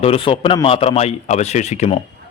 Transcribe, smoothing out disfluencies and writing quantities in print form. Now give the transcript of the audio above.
അതൊരു സ്വപ്നം മാത്രമായി അവശേഷിക്കുമോ?